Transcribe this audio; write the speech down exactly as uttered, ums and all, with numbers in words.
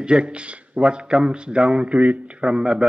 Rejects what comes down to it from above.